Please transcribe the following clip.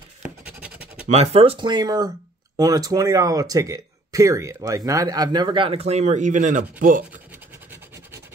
My first claimer on a $20 ticket, period. Like, not, I've never gotten a claimer even in a book.